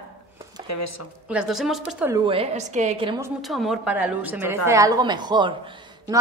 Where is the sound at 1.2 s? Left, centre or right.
Centre.